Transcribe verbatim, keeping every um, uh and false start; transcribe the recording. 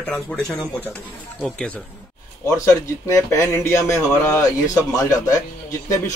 Transportation हम पहुंचा देंगे। Okay sir. और सर जितने पैन इंडिया में हमारा ये सब माल जाता है, जितने भी।